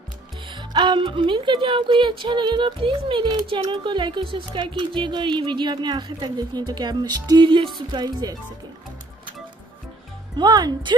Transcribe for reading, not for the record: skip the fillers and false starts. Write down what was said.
उम्मीद करती हूँ आपको ये अच्छा लगेगा। प्लीज़ मेरे चैनल को लाइक और सब्सक्राइब कीजिएगा और ये वीडियो अपने आखिर तक देखें तो क्या आप मिस्टीरियस सरप्राइज देख सकें। 1 2।